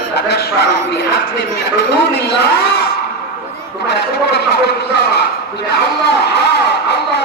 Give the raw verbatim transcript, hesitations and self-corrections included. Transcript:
আতাশফাউ ফি হাদ্দিন মিন হুদুদিল্লাহ, তোমার এত বড় সাহস উসামা, তুমি আল্লাহ আল্লাহ।